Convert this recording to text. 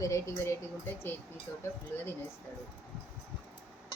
Variety వెరైటీగా ఉంటే చట్నీతోటే ఫుల్గా తినేస్తాడు.